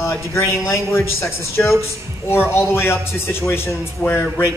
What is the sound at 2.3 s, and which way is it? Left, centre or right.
A man's voice, left.